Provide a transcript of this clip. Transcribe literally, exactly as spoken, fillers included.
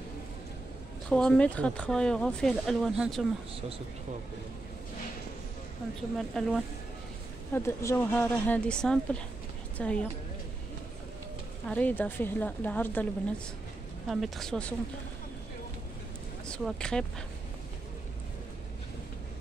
ثلاثة متر ثلاثة يورو. فيه الألوان هانتوما. Ça c'est trois. هانتوما الألوان. هاد جوهره هادي simple حتى هي عريضة، فيه العرض البنات، متر soixante، soie crêpe.